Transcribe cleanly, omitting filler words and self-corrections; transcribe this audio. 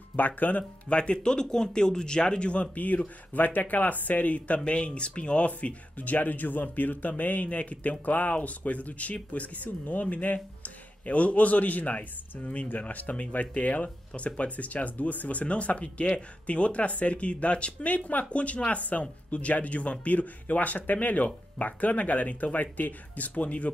Bacana. Vai ter todo o conteúdo do Diário de Vampiro, vai ter aquela série também, spin-off do Diário de Vampiro também, né? Que tem o Klaus, coisa do tipo. Eu esqueci o nome, né? É, os originais, se não me engano, acho que também vai ter ela. Então você pode assistir as duas. Se você não sabe o que é, tem outra série que dá tipo meio que uma continuação do Diário de Vampiro. Eu acho até melhor. Bacana, galera? Então vai ter disponível.